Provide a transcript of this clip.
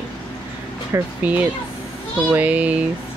Her feet, waist.